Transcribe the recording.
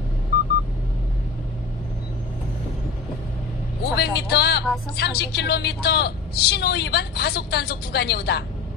500m 앞 30km 신호위반 과속단속 구간이오다.